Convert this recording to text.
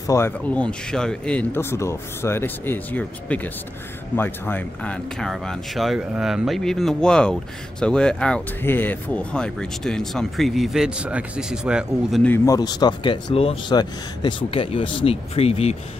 5 launch show in Dusseldorf. So this is Europe's biggest motorhome and caravan show, and maybe even the world. So we're out here for Highbridge doing some preview vids because this is where all the new model stuff gets launched. So this will get you a sneak preview